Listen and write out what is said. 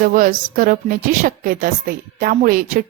जवस करपण्याची शक्यता असते. त्यामुळे.